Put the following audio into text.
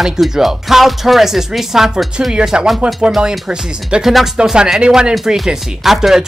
Gaudreau. Kyle Turris is re-signed for 2 years at $1.4 million per season. The Canucks don't sign anyone in free agency. After a